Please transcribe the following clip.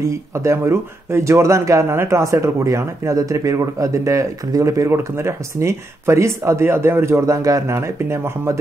അദ്ദേഹം ഒരു ജോർദാൻകാരനാണ്, ട്രാൻസ്ലേറ്റർ കൂടിയാണ്. പിന്നെ അദ്ദേഹത്തിന്റെ അതിന്റെ കൃതികളുടെ പേര് കൊടുക്കുന്നത് ഹുസ്നി ഫരീസ്, അദ്ദേഹം ഒരു ജോർദാൻകാരനാണ്. പിന്നെ മുഹമ്മദ്